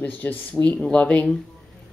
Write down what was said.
Was just sweet and loving.